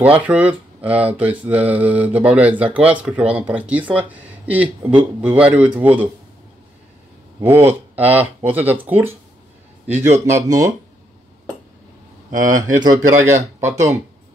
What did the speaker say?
Заквашивают, то есть добавляют закваску, чтобы она прокисла, и вываривают воду. Вот, а вот этот курт идет на дно этого пирога. Потом